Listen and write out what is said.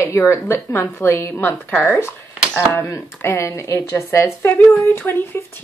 Your Lip Monthly month card, and it just says February 2015.